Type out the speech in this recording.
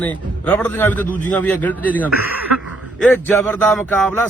نیں، ربڑ دیاں وی تے دوجیاں وی آ، گلٹ جیہدیاں وی۔ ایہہ جبر دا مقابلہ۔